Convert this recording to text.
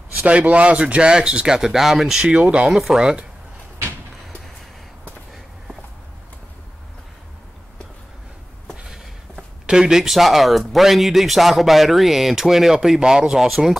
Stabilizer jacks. It's got the diamond shield on the front. Two deep or brand new deep cycle battery and twin LP bottles also included.